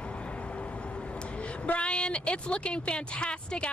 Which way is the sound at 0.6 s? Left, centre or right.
Left.